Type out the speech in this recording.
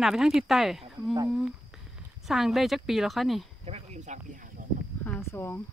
หน้าไปทางทิศใต้ ครับ สร้างได้จักปีแล้วคะนี่ เจ้าแม่กวนอิมสร้างปี 52 ครับ 52